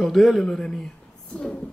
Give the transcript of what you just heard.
É o dele, Loreninha? Sim.